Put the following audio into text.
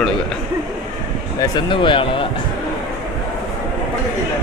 വിശന്ന് പോയ ആളാ.